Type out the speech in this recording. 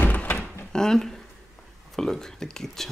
And have a look, the kitchen.